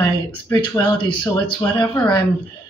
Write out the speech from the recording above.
My spirituality, so it's whatever I'm